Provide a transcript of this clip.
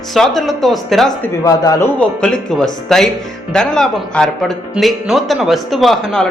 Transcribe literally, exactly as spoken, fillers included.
సోదరులతో స్థిరాస్తి వివాదాలు ఓ కొలిక్కి వస్తాయి. ధనలాభం ఏర్పడుతుంది. నూతన వస్తు వాహనాలను.